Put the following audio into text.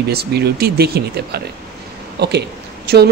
Previous ভিডিওটি দেখে নিতে পারেন। ওকে, চলুন।